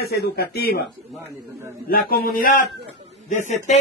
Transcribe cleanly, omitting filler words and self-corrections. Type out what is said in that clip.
Educativa. La comunidad de